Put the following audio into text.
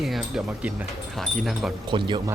นี่ครับเดี๋ยวมากินนะ หาที่นั่งก่อนคนเยอะมาก